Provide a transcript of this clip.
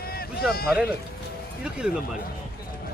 무시한 발에는 이렇게 된단 말이야.